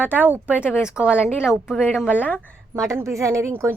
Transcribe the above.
తర్వాత ఉప్పు అయితే వేసుకోవాలండి. ఇలా ఉప్పు వేయడం వల్ల మటన్ పీస్ అనేది ఇంకొంచెం.